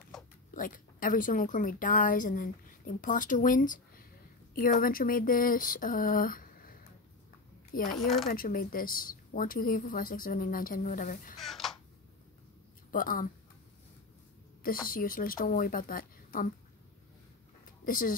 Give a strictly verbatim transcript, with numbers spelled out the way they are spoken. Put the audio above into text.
Like, every single crewmate dies, and then the imposter wins. EarAdventure made this, uh, yeah, EarAdventure made this. one, two, three, four, five, six, seven, eight, nine, ten, whatever. But, um, this is useless, don't worry about that. Um, this is